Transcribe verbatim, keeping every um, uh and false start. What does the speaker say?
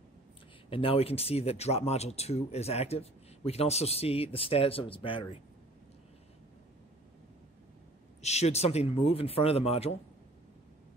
And now we can see that drop module two is active. We can also see the status of its battery. Should something move in front of the module,